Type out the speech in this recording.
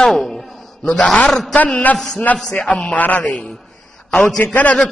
نو د هر تن نفس نفس اماره دی، او چې کله د.